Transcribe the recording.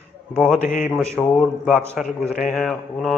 बहुत ही मशहूर बॉक्सर गुज़रे हैं। उन्होंने।